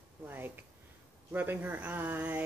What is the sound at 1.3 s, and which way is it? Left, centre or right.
Speech, right.